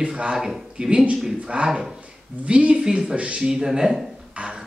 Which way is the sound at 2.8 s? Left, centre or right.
Centre.